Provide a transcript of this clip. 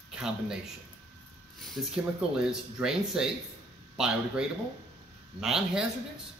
combination. This chemical is drain safe, biodegradable, non-hazardous,